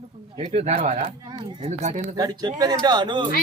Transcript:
ఎటు దర్వాజా? ఎందుకు గటు ఎందుకు? చెప్పేది వింటావా నువ్వు?